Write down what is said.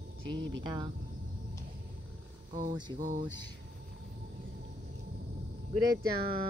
ちびた。ごしごし。グレちゃん。